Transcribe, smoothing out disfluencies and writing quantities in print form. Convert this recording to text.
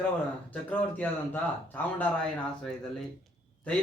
ಚಕ್ರವರ್ತಿಯಾದಂತಹ ಚಾಮುಂಡರಾಯನ ಆಶ್ರಯದಲ್ಲಿ.